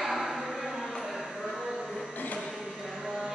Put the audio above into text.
We're gonna look at verbal.